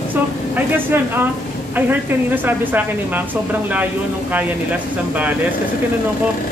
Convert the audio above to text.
So, I guess yan, I heard kanina sabi sa akin ni ma'am, sobrang layo nung kaya nila sa Zambales. Kasi tinanong ko,